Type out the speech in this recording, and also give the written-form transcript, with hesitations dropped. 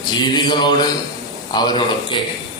ജീവികളോട് അവരോടൊക്കെ.